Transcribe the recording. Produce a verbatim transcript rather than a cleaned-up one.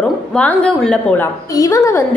வாங்க உள்ள போலாம். இவங்க வந்து.